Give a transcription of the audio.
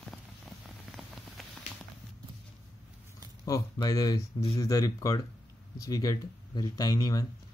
Oh, by the way, this is the ripcord which we get, very tiny one.